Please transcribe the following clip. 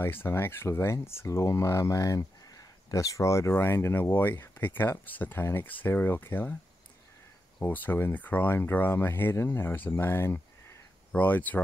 Based on actual events, a lawnmower man does ride around in a white pickup, satanic serial killer. Also in the crime drama Hidden, there is a man rides